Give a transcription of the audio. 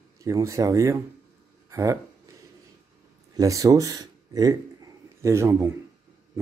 qui vont servir à la sauce et les jambons.